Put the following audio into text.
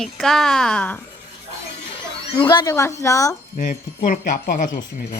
그러니까 누가 적었어? 네, 부끄럽게 아빠가 주었습니다.